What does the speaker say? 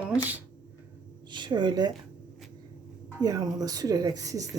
Şöyle yağımı da sürerek sizlere.